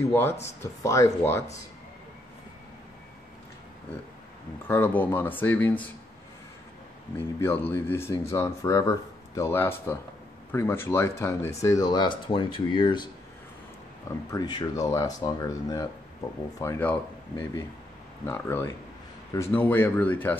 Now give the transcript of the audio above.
Watts to 5 watts. Incredible amount of savings. I mean, you'd be able to leave these things on forever. They'll last a pretty much a lifetime. They say they'll last 22 years. I'm pretty sure they'll last longer than that, but we'll find out. Maybe. Not really. There's no way of really testing.